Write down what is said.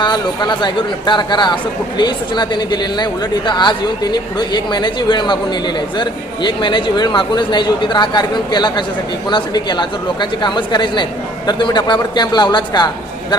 लोकांना जागेवर निपटारा करा असं कुठलीही सूचना त्यांनी दिलेली नाही. उलट इथं आज येऊन त्यांनी पुढे एक महिन्याची वेळ मागून नेलेली आहे. जर एक महिन्याची वेळ मागूनच नाही होती तर हा कार्यक्रम केला कशासाठी, कोणासाठी केला? जर लोकांची कामच करायची नाहीत तर तुम्ही डफळापूर कॅम्प लावलाच का? जर